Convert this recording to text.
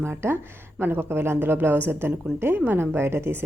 మనకు ఒకవేళ అందులో బ్లౌజ్ వద్దనుకుంటే మనం బయట తీసే.